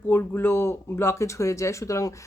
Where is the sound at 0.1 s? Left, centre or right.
Left.